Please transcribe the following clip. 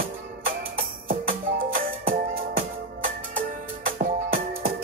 (no speech)